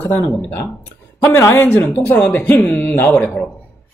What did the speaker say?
크다는 겁니다. 반면 ing는 똥 싸러 갔는데 힝 나와버려 바로.